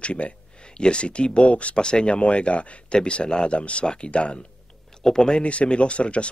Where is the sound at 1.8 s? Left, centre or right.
Left.